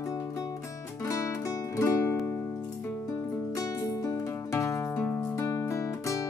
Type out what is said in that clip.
(no speech)